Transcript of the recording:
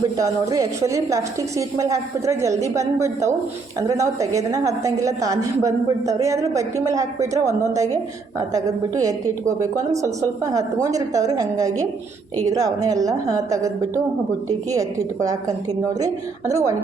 ಬಿಟ್ಟಾವ ನೋಡ್ರಿ. Actually plastic seat ಮೇಲೆ ಹಾಕ್ಬಿಟ್ರೆ ಜಲ್ದಿ ಬಂದ್ಬಿಡ್ತಾವೆ. ಅಂದ್ರೆ ನಾವು ತೆಗೆದನ ಹತ್ತಂಗಿಲ್ಲ, ತಾನೇ ಬಂದ್ಬಿಡ್ತಾವ್ರಿ. ಆದ್ರೆ ಬಟ್ಟೆ ಮೇಲೆ ಹಾಕ್ಬಿಟ್ರೆ ಒಂದೊಂದಾಗಿ ತೆಗೆದ್ಬಿಟ್ಟು ಎತ್ತಿ ಇಟ್ಕೋಬೇಕು. ಅಂದ್ರೆ ಸ್ವಲ್ಪ ಸ್ವಲ್ಪ ಹತ್ಕೊಂಡಿರ್ತಾವ್ರಿ. ಹಾಗಾಗಿ ಈಗಿದ್ರೆ ಅವನ್ನೇ ಎಲ್ಲ ತೆಗೆದ್ಬಿಟ್ಟು ಬುಟ್ಟಿಗೆ ಎತ್ತಿ ಇಟ್ಕೊಳಕಂತೀನಿ ನೋಡ್ರಿ. ಅಂದ್ರೆ ಒಣಗಿ.